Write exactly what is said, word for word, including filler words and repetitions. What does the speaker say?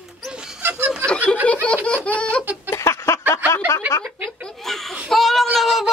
Parang.